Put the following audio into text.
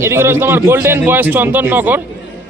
এদিকে রয়েছে তোমার গোল্ডেন বয়েজ চন্দননগর।